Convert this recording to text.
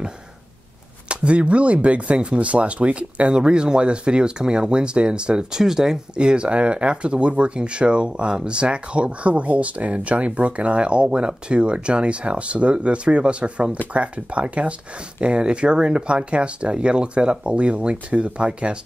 The really big thing from this last week, and the reason why this video is coming on Wednesday instead of Tuesday, is after the woodworking show, Zach Herberholz and Johnny Brook and I all went up to Johnny's house. So the three of us are from the Crafted Podcast, and if you're ever into podcast, you got to look that up. I'll leave a link to the podcast.